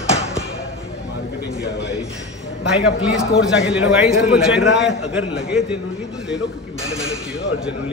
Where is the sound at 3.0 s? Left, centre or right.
Centre.